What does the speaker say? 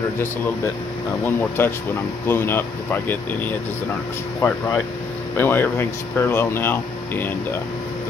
Just a little bit, one more touch when I'm gluing up if I get any edges that aren't quite right. But anyway, everything's parallel now, and the